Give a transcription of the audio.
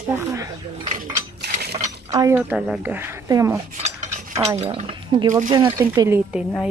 Saka, ayaw talaga. Tingnan mo. Ayaw. Sige, wag na natin pilitin. Ayaw.